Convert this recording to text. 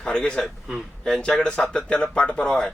खारगे साहेब यांच्याकडे सातत्यानं पाठपुरावा आहे.